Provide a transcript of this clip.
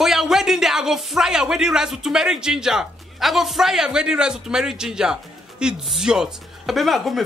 For your wedding day, I go fry your wedding rice with turmeric ginger. I go fry your wedding rice with turmeric ginger. Idiot. Abeg, make I go make.